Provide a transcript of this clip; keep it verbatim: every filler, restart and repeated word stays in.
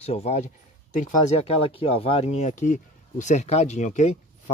Selvagem. Tem que fazer aquela aqui, ó, varinha aqui, o cercadinho, ok?